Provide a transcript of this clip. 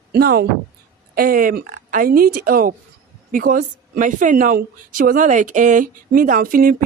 Now, I need help because my friend now, she was not like, me that I'm feeling.